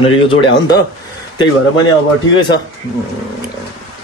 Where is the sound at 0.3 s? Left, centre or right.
Centre.